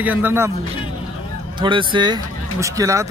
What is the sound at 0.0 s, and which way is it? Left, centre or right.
Speech, centre.